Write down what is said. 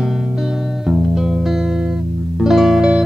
(no speech)